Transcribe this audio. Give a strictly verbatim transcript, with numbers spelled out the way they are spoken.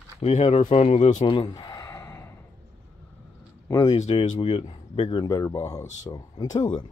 We had our fun with this one. One of these days we get bigger and better Bajas. So until then.